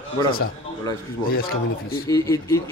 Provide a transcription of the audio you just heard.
Voilà. C'est ça. Voilà, excuse-moi. Elias Kamel Office. Et